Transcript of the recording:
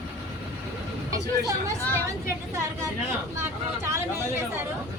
Thank you so much Revanth Reddy sir గారికి, మాకు చాలా మేలు చేశారు.